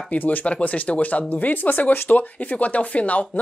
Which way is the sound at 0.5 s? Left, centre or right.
Left.